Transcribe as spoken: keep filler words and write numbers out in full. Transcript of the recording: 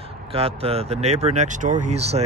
Got the, the neighbor next door. He's a